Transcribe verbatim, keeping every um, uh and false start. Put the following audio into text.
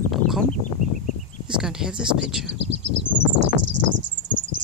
dot com is going to have this picture.